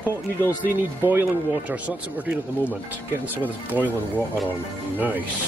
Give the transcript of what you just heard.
Pot noodles, they need boiling water, so that's what we're doing at the moment. Getting some of this boiling water on. Nice.